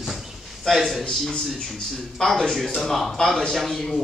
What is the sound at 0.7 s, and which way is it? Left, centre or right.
Speech, centre.